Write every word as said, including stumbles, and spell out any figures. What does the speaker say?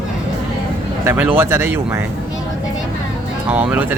แต่ไม่รู้ว่าจะได้อยู่ไหม ไม่รู้จะได้มาไหม อ๋อ ไม่รู้จะ